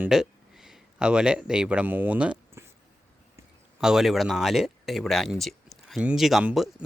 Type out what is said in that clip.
അതുപോലെ ദേ ഇവിടെ 3, അതുപോലെ ഇവിടെ 4, ദേ ഇവിടെ 5, 5 കമ്പ്.